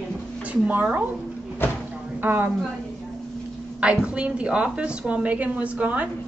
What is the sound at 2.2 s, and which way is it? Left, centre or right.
Speech, right.